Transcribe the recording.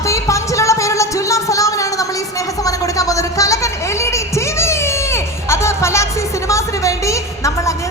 അപ്പൊ ഈ പഞ്ചിലുള്ള പേരുള്ള ജുൽനാർ സലാമിനാണ് നമ്മൾ ഈ സ്നേഹസമ്മാനം കൊടുക്കാൻ പോകുന്നത്. ഒരു കലക്കൻ LED TV. അത് പലാക്സി സിനിമാസിന് വേണ്ടി നമ്മൾ അങ്ങ്.